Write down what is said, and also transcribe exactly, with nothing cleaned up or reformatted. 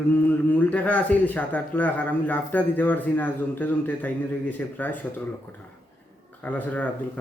মূল টাকা আছিল সাত আট লাখ, আর আমি লাভটা দিতে পারছি না, জমতে জমতে তাইনে রয়ে গেছে প্রায় সতেরো লক্ষ টাকা। কালাসরার আব্দুল।